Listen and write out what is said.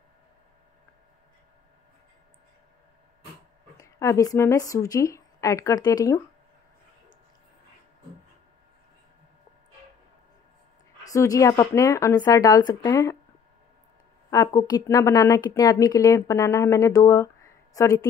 अब इसमें मैं सूजी ऐड करते रही हूँ। सूजी आप अपने अनुसार डाल सकते हैं, आपको कितना बनाना है, कितने आदमी के लिए बनाना है। मैंने